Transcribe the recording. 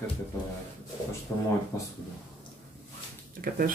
От этого, то, что моют посуду. Так это.